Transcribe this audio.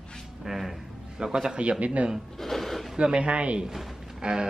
เราก็จะขยับนิดนึง เพื่อไม่ให้